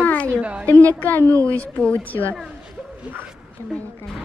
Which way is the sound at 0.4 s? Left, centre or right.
Right.